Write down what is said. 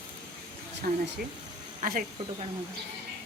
छान अशी. असा एक फोटो काढ माझा.